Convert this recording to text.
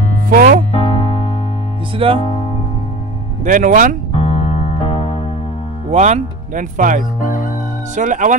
4, you see that? Then 1, 1, then 5. So I want.